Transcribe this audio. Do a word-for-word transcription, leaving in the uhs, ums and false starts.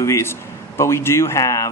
Movies, but we do have.